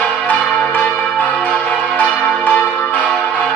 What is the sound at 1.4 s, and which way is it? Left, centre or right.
Church bell, left.